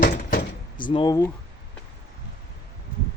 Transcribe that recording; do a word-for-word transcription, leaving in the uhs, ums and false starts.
Знову.